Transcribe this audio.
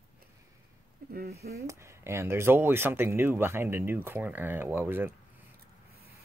Mm-hmm. And there's always something new behind a new corner. What was it?